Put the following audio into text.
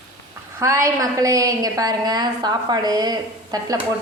Hi மக்களே, இங்கே பாருங்கள், சாப்பாடு தட்டில் போட்டு.